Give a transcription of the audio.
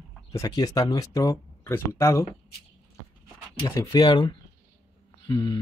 Entonces aquí está nuestro resultado. Ya se enfriaron.